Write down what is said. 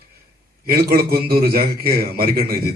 ಹೇಳ್ಕೊಳಕ್ಕೊಂದೂರು ಜಾಗಕ್ಕೆ ಮಾರಿಕಣ್ಣು ಇದ್ದಿದ್ದು.